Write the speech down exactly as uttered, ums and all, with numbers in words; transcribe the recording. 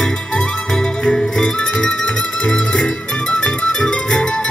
(no speech)